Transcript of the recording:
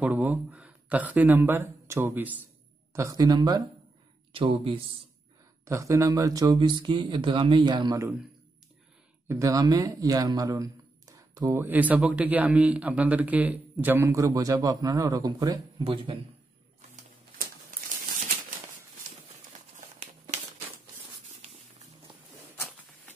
পড়ব তখতি number 24। তখতি number 24, তখতি number 24 কি ইদগামে ইয়ারমালুন, ইদগামে ইয়ারমালুন। তো এই সবকটিকে আমি আপনাদেরকে যেমন করে বোঝাবো আপনারা ওরকম করে বুঝবেন।